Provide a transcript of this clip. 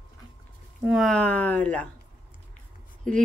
Voilà. Il est